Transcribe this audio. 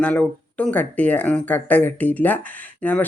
നല്ല ഒട്ടും കട്ട കെട്ടിയിട്ടില്ല. ഞാൻ.